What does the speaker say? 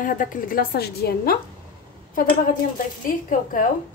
هذاك ال glaçage ديالنا. فدابا غادي نضيف ليه كاوكاو.